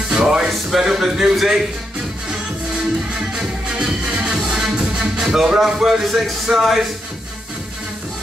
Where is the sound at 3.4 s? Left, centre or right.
Centre.